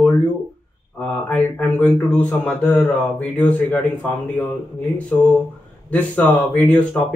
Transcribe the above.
Told you I'm going to do some other videos regarding PharmD only. So this video's topic.